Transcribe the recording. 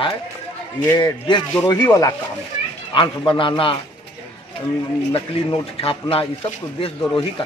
है, ये देशद्रोही वाला काम है। आंस बनाना, नकली नोट छापना, ये सब तो देशद्रोही का।